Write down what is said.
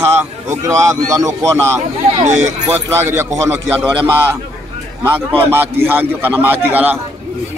Ũngĩrora thutha nĩ ũkuona nĩ tũrageria kũhonokia andũ arĩa mangĩkorwo matihangio kana matigara.